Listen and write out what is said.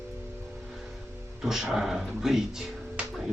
Тож, беріть.